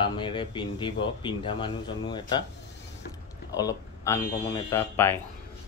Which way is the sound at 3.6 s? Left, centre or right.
Centre.